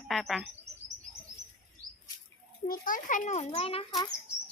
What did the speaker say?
ไปไป มีต้นขนุนด้วยนะคะ